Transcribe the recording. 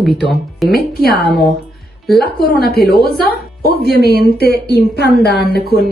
Subito mettiamo la corona pelosa, ovviamente in pandan con